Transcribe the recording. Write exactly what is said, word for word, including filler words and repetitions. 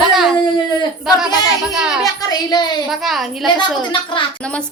बघा बघा बघा. बेकार आहे लय. बघा हिला कसं. लय दाखवते नखरा. नमस्कार.